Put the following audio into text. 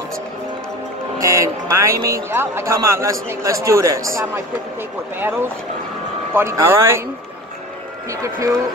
And Miami, come on, let's do this. I got my picture take with Battles, Buddy. All right. Pikachu.